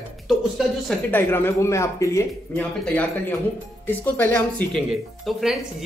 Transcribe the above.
तो उसका जो सर्किट डायग्राम है वो मैं आपके लिए यहाँ पे तैयार कर लिया हूँ, इसको पहले हम सीखेंगे। तो फ्रेंड्स,